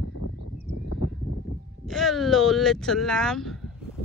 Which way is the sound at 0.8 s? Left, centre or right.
Left.